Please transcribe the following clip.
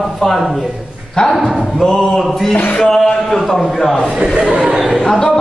Farmie. Karp? No, Di Carpio tam gra. A dobra.